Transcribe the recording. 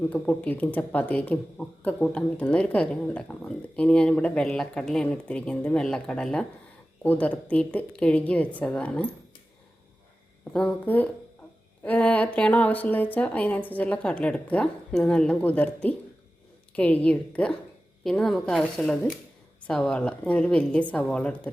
നമുക്ക് പുട്ടിലേക്കും ചപ്പാത്തിയിലേക്കും ഒക്കെ കൂട്ടാൻ പറ്റുന്ന ഒരു കറിയാണ് ഉണ്ടാക്കാൻ പോകുന്നത്. ഇനി ഞാനിവിടെ വെള്ളക്കടലയാണ് എടുത്തിരിക്കുന്നത്. വെള്ളക്കടല കുതിർത്തിയിട്ട് കഴുകി വെച്ചതാണ്. അപ്പോൾ നമുക്ക് എത്രയാണോ ആവശ്യമുള്ളത് വെച്ചാൽ അതിനനുസരിച്ചുള്ള കടല എടുക്കുക. ഇത് നല്ല കുതിർത്തി കഴുകി എടുക്കുക. പിന്നെ നമുക്ക് ആവശ്യമുള്ളത് സവാള. ഞാനൊരു വലിയ സവാള.